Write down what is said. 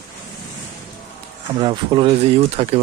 আমরা ফ্লোরে যে ইউ থাকে।